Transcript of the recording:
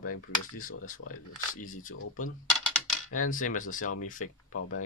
Bank previously, so that's why it looks easy to open. And same as the Xiaomi fake power bank,